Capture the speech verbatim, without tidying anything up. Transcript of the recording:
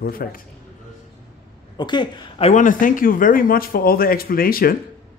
Perfect. Okay, I want to thank you very much for all the explanation.